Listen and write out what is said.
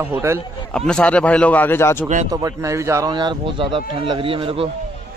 Hotel. अपने सारे भाई लोग आगे जा चुके हैं तो बट मैं भी जा रहा हूँ यार, बहुत ज़्यादा ठंड लग रही है मेरे को।